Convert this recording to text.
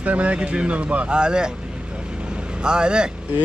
Time in the kitchen, no, boss. Ale. Ale.